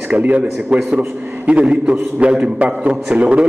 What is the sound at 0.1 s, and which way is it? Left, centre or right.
A man's voice, right.